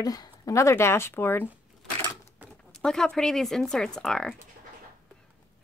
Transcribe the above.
Another dashboard. Look how pretty these inserts are.